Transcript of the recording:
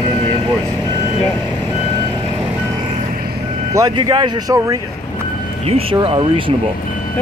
In the invoice. Yeah. Glad you guys are so you sure are reasonable.